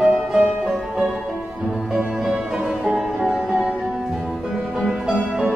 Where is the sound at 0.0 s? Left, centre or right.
Centre.